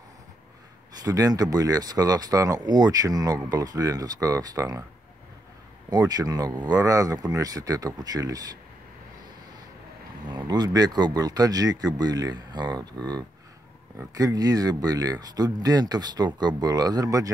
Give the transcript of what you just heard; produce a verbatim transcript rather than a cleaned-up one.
Студенты были с Казахстана, очень много было студентов с Казахстана. Очень много. В разных университетах учились. Вот, узбеков был, таджики были, вот, киргизы были, студентов столько было, азербайджанцев.